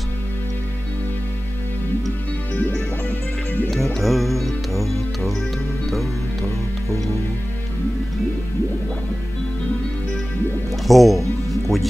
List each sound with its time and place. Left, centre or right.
2.5 s music: left
3.7 s music: centre
10.9 s music: centre